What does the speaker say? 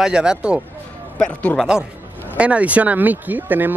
Vaya dato perturbador. En adición a Mickey tenemos